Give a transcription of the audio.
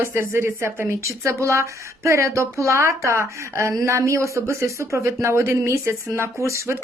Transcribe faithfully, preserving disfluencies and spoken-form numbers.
З рецептами, чи це була передоплата на мій особистий супровід на один місяць на курс швидко.